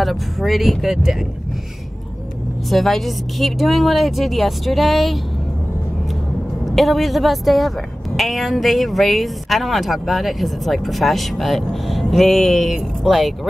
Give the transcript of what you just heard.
Had a pretty good day. So if I just keep doing what I did yesterday, it'll be the best day ever. And they raised, I don't want to talk about it because it's like profesh, but they like